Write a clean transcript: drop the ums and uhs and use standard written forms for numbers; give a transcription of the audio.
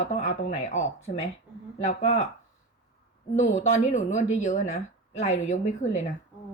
ต้องเอาตรงไหนออกใช่ไหม อือฮึ แล้วก็ หนูตอนที่หนูนวดเยอะๆนะไหล่หนูยกไม่ขึ้นเลยนะ อ๋อ